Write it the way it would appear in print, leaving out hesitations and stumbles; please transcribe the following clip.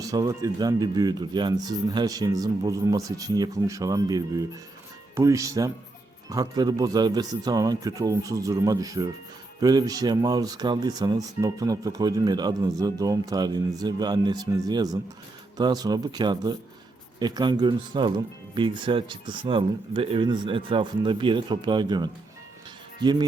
Musallat edilen bir büyüdür. Yani sizin her şeyinizin bozulması için yapılmış olan bir büyü. Bu işlem hakları bozar ve sizi tamamen kötü, olumsuz duruma düşürür. Böyle bir şeye maruz kaldıysanız nokta nokta koyduğum yere adınızı, doğum tarihinizi ve anne isminizi yazın. Daha sonra bu kağıdı ekran görüntüsünü alın, bilgisayar çıktısını alın ve evinizin etrafında bir yere toprağa gömün. 20.